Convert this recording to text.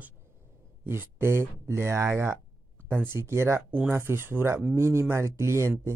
Y usted le haga tan siquiera una fisura mínima al cliente.